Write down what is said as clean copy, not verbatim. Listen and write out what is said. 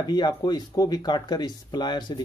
अभी आपको इसको भी काट कर इस प्लायर से।